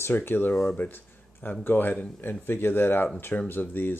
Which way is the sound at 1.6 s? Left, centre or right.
Left.